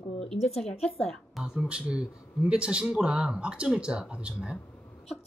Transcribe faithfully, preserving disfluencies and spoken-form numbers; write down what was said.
임대차 계약했어요. 아, 그럼 혹시 그 임대차 신고랑 확정일자 받으셨나요?